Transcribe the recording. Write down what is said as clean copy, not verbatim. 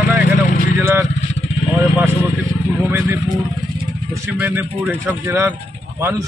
না, এখানে হুগলি জেলার আমাদের পার্শ্ববর্তী পূর্ব মেদিনীপুর, পশ্চিম মেদিনীপুর এইসব জেলার মানুষ।